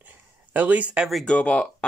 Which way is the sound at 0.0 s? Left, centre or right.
Right.